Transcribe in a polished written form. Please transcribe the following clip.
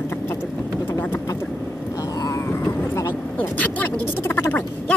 Drive through. Mail truck drive through. Looks about right. God damn it, would you just get to the fucking point?